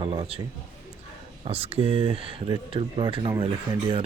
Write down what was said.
ভালো আছি। আজকে red tail platinum elephant ইয়ার।